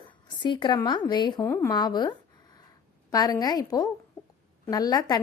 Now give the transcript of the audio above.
சீக்கிரமாக வேகும் மாவு. பாருங்கள், இப்போது நல்லா தண்ணி.